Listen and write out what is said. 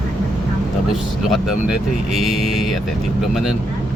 Tapos lukat naman dito eh, ate manan.